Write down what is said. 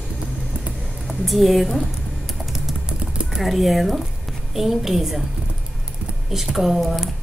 Diego Cariello. Em empresa, escola.